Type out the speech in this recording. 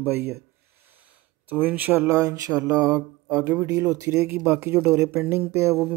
भाई है। तो इंशाल्लाह इंशाल्लाह आगे भी डील होती रहेगी। बाकी जो डोरे पेंडिंग पे है वो भी।